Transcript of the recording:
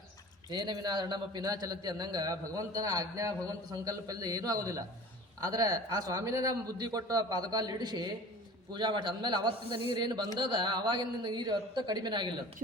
ತೇನ ವಿನಾ ರಣಮಪಿ ನ ಚಲತಿ ಅಂದಂಗ ಭಗವಂತನ ಆಜ್ಞಾ, ಭಗವಂತ ಸಂಕಲ್ಪ ಇಲ್ಲದೆ ಏನೂ ಆಗೋದಿಲ್ಲ. ಆದ್ರೆ ಆ ಸ್ವಾಮಿನೇ ನಮ್ಮ ಬುದ್ಧಿ ಕೊಟ್ಟು ಆ ಪಾದಕಾಲಿ ಇಡಿಸಿ ಪೂಜಾ ಮಾಡಿ ಅಂದ್ಮೇಲೆ ಅವತ್ತಿಂದ ನೀರೇನು ಬಂದದ, ಅವಾಗಿಂದ ನೀರು ಹತ್ತ ಕಡಿಮೆನೇ ಆಗಿಲ್ಲ.